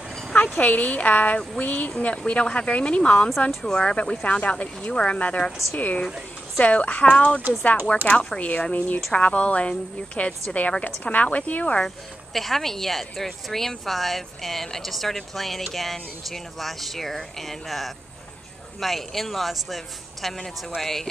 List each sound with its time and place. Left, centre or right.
0.3 s speech: left
12.4 s a woman's voice: centre